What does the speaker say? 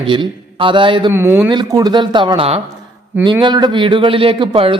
അതായത് 3-ൽ കൂടുതൽ തവണ നിങ്ങളുടെ വീടുകളിലേക്ക്.